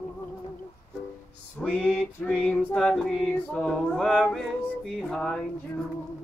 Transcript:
Sweet dreams that leaves all worries behind you.